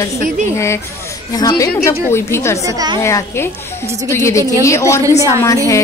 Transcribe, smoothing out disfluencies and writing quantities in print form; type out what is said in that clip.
सकते हैं यहाँ पे, मतलब कोई भी कर सकता है आके। तो ये देखिए, ये और भी सामान है।